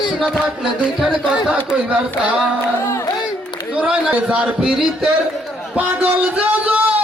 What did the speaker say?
না থাকলে দুইখানে কথা কইবার চাই। তোরাই না যার পীড়িতের পাগল যে।